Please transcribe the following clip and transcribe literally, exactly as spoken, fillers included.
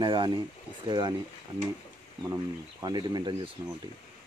కానీ ఇసుక కానీ అన్నీ మనం క్వాంటిటీ మెయింటైన్ చేస్తున్నాం కాబట్టి.